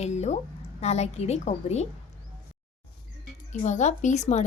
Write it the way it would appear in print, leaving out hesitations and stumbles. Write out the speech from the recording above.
ಎಳ್ಳು, 4 ಇಡೀ ಕೊಬ್ಬರಿ. ಇವಾಗ ಪೀಸ್.